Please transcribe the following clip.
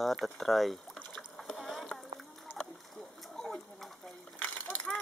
តត្រី។